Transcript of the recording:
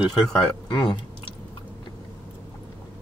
ไข่